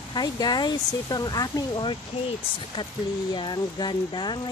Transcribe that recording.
Hi guys, ito ang aming orchid sa Cattleya. Ang ganda.